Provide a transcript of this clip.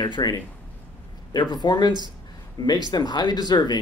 Their training. Their performance makes them highly deserving.